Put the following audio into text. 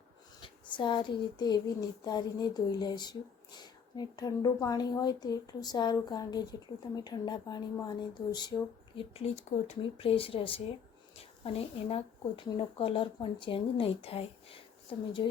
સારી રીતે એવી નિતારીને ધોઈ લઈશું. અને ઠંડુ પાણી હોય તેટલું સારું, કારણ કે જેટલું તમે ઠંડા પાણીમાં આને ધોશો એટલી જ કોથમીર ફ્રેશ રહેશે અને એના કોથમીરનો કલર પણ ચેન્જ નહીં થાય. તમે જોઈ.